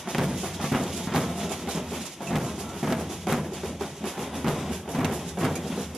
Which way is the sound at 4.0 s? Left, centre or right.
Centre.